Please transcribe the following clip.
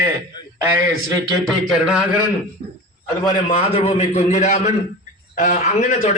Shri KP Karunakaran, അതുപോലെ മാതൃഭൂമി കുഞ്ഞിരാമൻ, അങ്ങനെ.